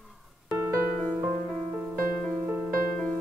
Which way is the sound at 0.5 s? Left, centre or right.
Right.